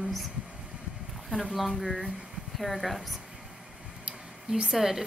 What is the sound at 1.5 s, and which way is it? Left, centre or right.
Speech, centre.